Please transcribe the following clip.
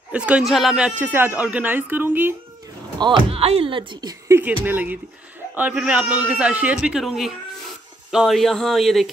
इसको इंशाल्लाह मैं अच्छे से आज ऑर्गेनाइज करूँगी। और आई अल्लाह जी, गिरने लगी थी। और फिर मैं आप लोगों के साथ शेयर भी करूँगी। और यहाँ ये देखिए।